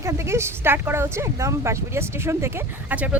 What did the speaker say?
এখান থেকে স্টার্ট করা হচ্ছে, একদম বাঁশবেড়িয়া স্টেশন থেকে। আচ্ছা।